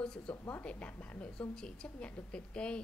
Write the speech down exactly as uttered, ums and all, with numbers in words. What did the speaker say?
Tôi sử dụng bot để đảm bảo nội dung chỉ chấp nhận được liệt kê.